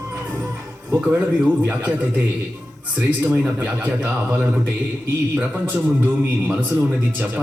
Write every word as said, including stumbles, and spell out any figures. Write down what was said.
ఒకవేళ మీరు వ్యాఖ్యాత అయితే, శ్రేష్టమైన వ్యాఖ్యాత అవ్వాలనుకుంటే ఈ ప్రపంచం ముందు మీ మనసులో ఉన్నది చెప్పాలి.